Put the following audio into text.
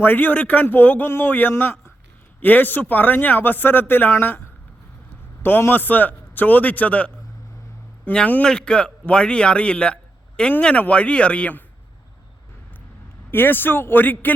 വഴിയൊരുക്കാൻ പോകുന്നു എന്ന് യേശു പറഞ്ഞ അവസരത്തിലാണ് തോമസ് ചോദിച്ചത്, ഞങ്ങൾക്ക് വഴി അറിയില്ല, എങ്ങനെ വഴിയറിയും? യേശു ഒരിക്കലും.